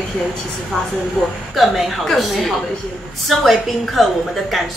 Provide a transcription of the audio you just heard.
天其实发生过更美好的更美好的一些。身为宾客，我们的感。